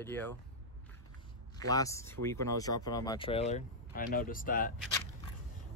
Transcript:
Video. Last week when I was dropping on my trailer, I noticed that